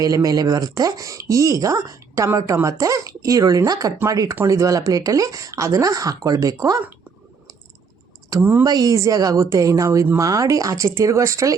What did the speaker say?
ಮೇಲೆ ಮೇಲೆ ಬರುತ್ತೆ. ಈಗ ಟೊಮೆಟೊ ಮತ್ತು ಈರುಳ್ಳಿನ ಕಟ್ ಮಾಡಿ ಇಟ್ಕೊಂಡಿದ್ವಲ್ಲ ಪ್ಲೇಟಲ್ಲಿ, ಅದನ್ನು ಹಾಕ್ಕೊಳ್ಬೇಕು. ತುಂಬ ಈಸಿಯಾಗಿ ಆಗುತ್ತೆ. ನಾವು ಇದು ಮಾಡಿ ಆಚೆ ತಿರುಗೋಷ್ಟರಲ್ಲಿ.